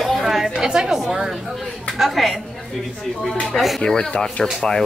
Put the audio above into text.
It's like a worm. Okay. Here with Dr. Plywood.